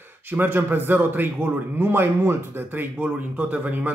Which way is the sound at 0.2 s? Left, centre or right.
Right.